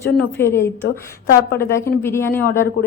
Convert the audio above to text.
জন্য ফের এই তো। তারপরে দেখেন বিরিয়ানি অর্ডার করে।